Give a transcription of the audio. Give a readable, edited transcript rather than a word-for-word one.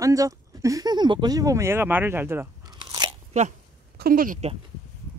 앉아. 먹고 싶으면 얘가 말을 잘 들어. 자, 큰 거 줄게.